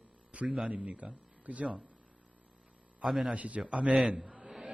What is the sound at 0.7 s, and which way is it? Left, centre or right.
Speech, right.